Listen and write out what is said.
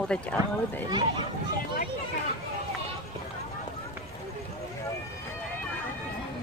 Tại chợ quý vị.